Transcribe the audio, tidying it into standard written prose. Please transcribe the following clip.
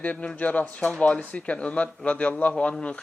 İbnül Cerrah Şam valisiyken Ömer radıyallahu anh'ın.